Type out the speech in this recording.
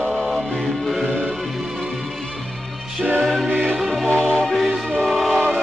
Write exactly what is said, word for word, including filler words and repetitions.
მიბერი ჩემი ხმობის.